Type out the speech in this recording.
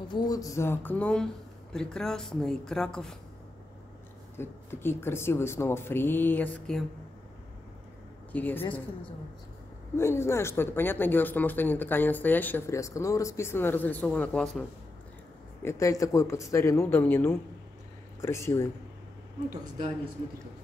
Вот за окном прекрасный Краков. Вот такие красивые снова фрески. Интересные. Фрески называются? Ну, я не знаю, что это. Понятное дело, что, может, это не такая не настоящая фреска, но расписана, разрисована классно. Отель такой под старину, давнину. Красивый. Ну, так здание, смотри.